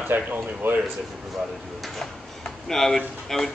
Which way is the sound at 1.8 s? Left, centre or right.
Centre.